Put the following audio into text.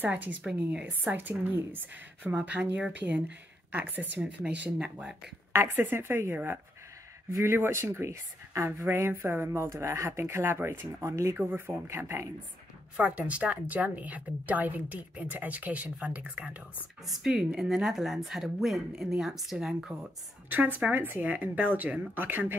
Society is bringing you exciting news from our pan-European Access to Information network. Access Info Europe, Vouliwatch in Greece, and Vrai Info in Moldova have been collaborating on legal reform campaigns. FragDenStaat in Germany have been diving deep into education funding scandals. Spoon in the Netherlands had a win in the Amsterdam courts. Transparentia in Belgium are campaigning.